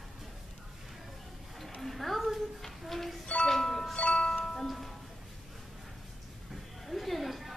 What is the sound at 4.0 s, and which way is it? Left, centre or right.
Music, left.